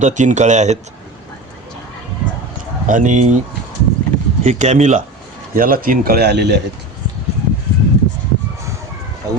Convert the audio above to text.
तीन कळ्या आहेत आणि हे कॅमिला याला तीन कळ्या आलेल्या आहेत. अजून.